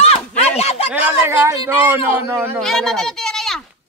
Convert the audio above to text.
Era legal. No, no, no, no. Era papel o tijera ya.